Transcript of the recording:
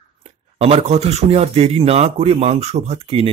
আমার কথা শুনে আর দেরি না করে মাংস ভাত কিনে।